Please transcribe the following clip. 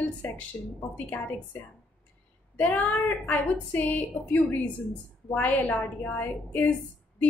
Section of the CAT exam. There are, I would say, a few reasons why LRDI is the